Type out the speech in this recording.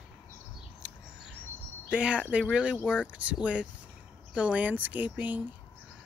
They really worked with the landscaping.